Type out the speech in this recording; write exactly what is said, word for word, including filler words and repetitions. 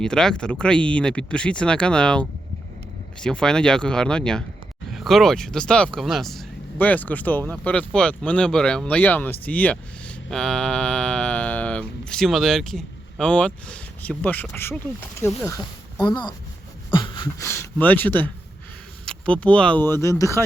Трактор Україна, підпишіться на канал. Всім файно дякую, гарного дня. Коротше, доставка в нас безкоштовна. Передплат ми не беремо. В наявності є е- всі модельки. От. Хіба що, а що тут таке, бляха? Воно. Бачите? Поплавило один дихання.